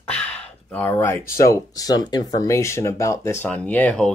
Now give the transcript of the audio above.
All right, so some information about this Añejo